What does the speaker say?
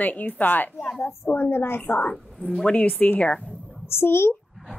That you thought? Yeah, that's the one that I thought. What do you see here? See?